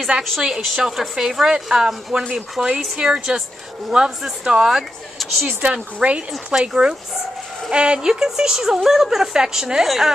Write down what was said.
She's actually a shelter favorite. One of the employees here just loves this dog. She's done great in playgroups. And you can see she's a little bit affectionate.